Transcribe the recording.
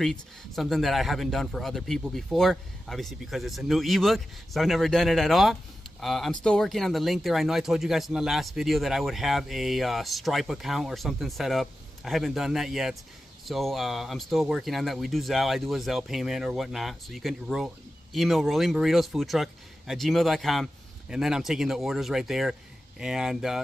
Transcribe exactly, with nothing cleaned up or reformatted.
Treats, something that I haven't done for other people before, obviously because it's a new ebook, so I've never done it at all. Uh, I'm still working on the link there. I know I told you guys in the last video that I would have a uh, Stripe account or something set up. I haven't done that yet, so uh, I'm still working on that. We do Zelle. I do a Zelle payment or whatnot. So you can ro- email rolling burritos food truck at gmail dot com, and then I'm taking the orders right there. And uh,